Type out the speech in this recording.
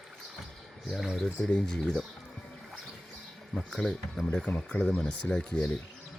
ഇതാണ് ഓരോരുത്തരുടെയും ജീവിതം. മക്കൾ, നമ്മുടെയൊക്കെ മക്കളത് മനസ്സിലാക്കിയാൽ.